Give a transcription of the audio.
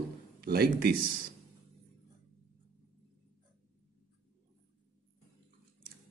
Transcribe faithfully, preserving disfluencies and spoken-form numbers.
Like this.